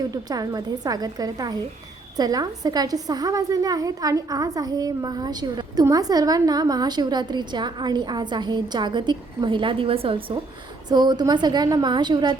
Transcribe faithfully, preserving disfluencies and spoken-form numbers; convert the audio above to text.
YouTube चॅनलमध्ये स्वागत करत आहे. चला, सकाळचे सहा वाजलेले आहेत आणि आज आहे महाशिवरात्री. तुम्हा सर्वांना महाशिवरात्रीच्या आणि आज आहे जागतिक महिला दिवस ऑल्सो. सो तुम्हा सगळ्यांना महाशिवरात्री.